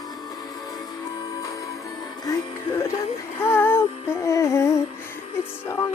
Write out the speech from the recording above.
I couldn't help it. It's on.